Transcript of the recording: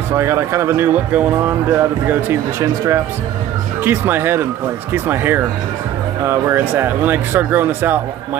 So I got a kind of a new look going on, added the goatee to the chin straps. Keeps my head in place, keeps my hair where it's at. When I start growing this out, my